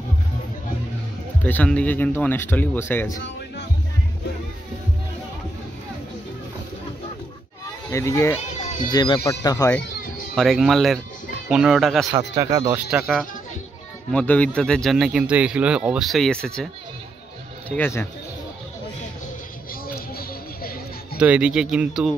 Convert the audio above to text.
পেছন দিকে কিন্তু অনেক স্টলই বসে গেছে। এদিকে যে ব্যাপারটা হয়, হরেক মালের 15 টাকা, 7 টাকা, 10 টাকা মধ্যবিত্তদের জন্য কিন্তু এগুলো অবশ্যই এসেছে, ঠিক আছে। তো এদিকে কিন্তু।